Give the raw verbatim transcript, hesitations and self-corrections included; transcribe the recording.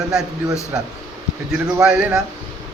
नाही तर दिवस रात. हे जिलेबी वाळले ना.